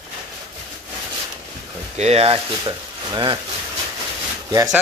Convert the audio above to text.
Oke ya, kita. Nah, biasa.